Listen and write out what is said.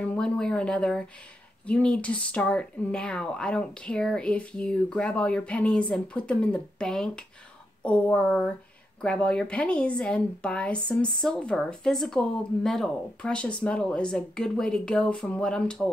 In one way or another, you need to start now. I don't care if you grab all your pennies and put them in the bank or grab all your pennies and buy some silver. Physical metal, precious metal is a good way to go from what I'm told.